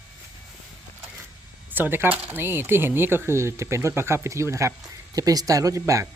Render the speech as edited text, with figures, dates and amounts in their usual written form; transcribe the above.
สวัสดีครับนี่ที่เห็นนี้ก็คือจะเป็นรถบังคับวิทยุนะครับ จะเป็นสไตล์รถวิบาก